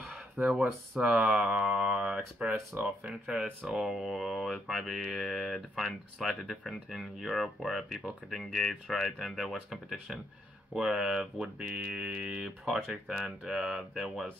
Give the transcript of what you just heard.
There was express of interest, or it might be defined slightly different in Europe, where people could engage, right? And there was competition where it would be project, and there was